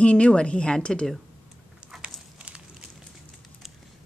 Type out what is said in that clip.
He knew what he had to do.